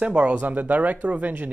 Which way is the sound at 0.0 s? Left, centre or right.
Right.